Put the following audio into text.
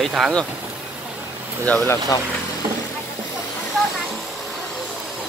Mấy tháng rồi, bây giờ mới làm xong.